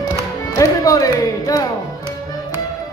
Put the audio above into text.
Everybody down.